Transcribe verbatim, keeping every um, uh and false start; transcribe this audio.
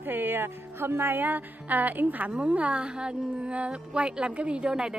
Thì hôm nay á, à, Yến Phạm muốn à, quay làm cái video này để.